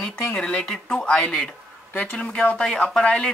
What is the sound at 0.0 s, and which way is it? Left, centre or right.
Speech, centre.